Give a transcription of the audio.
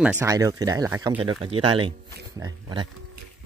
Mà xài được thì để lại, không xài được là chia tay liền. Đây, qua đây.